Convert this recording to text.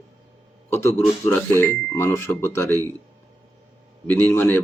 কত গুরুত্ব রাখে মানব সভ্যতার এই বিনির্মাণে।